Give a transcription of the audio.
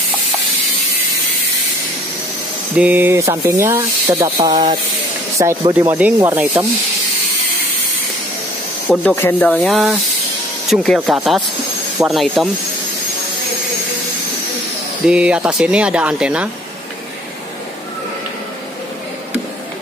Di sampingnya terdapat side body modding warna hitam. Untuk handle-nya cungkil ke atas warna hitam. Di atas ini ada antena.